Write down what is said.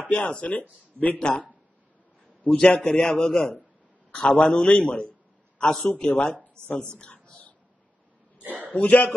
આપ્યા હશે ને, બેટા પૂજા કર્યા વગર ખાવાનું નહીં મળે. આ શું કહેવાય? સંસ્કાર. પૂજા.